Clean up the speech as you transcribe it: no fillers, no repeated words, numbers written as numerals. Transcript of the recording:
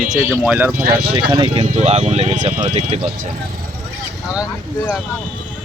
নিচে যে ময়লার ভাগাড়, সেখানেই কিন্তু আগুন লেগেছে, আপনারা দেখতে পাচ্ছেন।